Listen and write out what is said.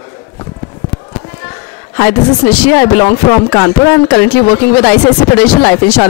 Hi, this is Nishi. I belong from Kanpur. I am currently working with ICICI Prudential Life Insurance.